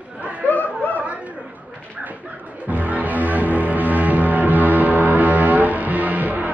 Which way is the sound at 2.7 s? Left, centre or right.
Right.